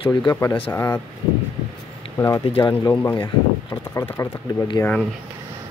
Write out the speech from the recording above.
Juga pada saat melewati jalan gelombang ya, keletak-keletak di bagian.